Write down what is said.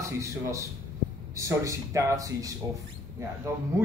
Zoals sollicitaties of ja, dan moet.